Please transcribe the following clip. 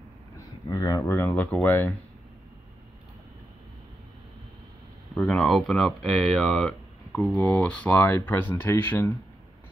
We're gonna look away. We're gonna open up a Google Slide presentation.